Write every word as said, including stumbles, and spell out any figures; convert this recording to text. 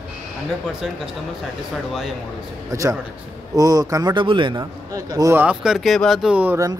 Hundred percent customer satisfied हुआ ये model से। अच्छा। प्रोडक्ट से। वो कन्वर्टेबल है ना? हाँ, वो ऑफ करके बाद वो रन।